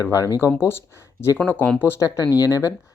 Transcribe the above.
Vermi compost, যে কোনো compost একটা নিয়ে নেবেন।